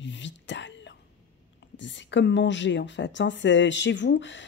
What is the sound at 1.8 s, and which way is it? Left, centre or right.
A woman's voice, left.